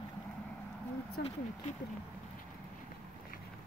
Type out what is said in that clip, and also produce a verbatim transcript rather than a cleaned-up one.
I need something to keep it in.